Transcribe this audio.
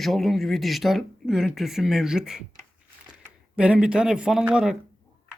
Olduğum gibi dijital görüntüsü mevcut. Benim bir tane fanım var.